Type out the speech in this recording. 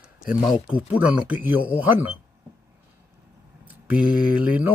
He mau kūpuna no kēia ʻohana. Pili nō.